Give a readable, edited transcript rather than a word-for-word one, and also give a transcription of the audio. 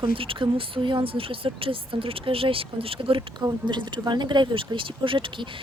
Troszeczkę musującą, troszeczkę soczystą, troszeczkę rześką, troszeczkę goryczkową, tam też jest wyczuwalny grejpfrut, troszeczkę liści porzeczki.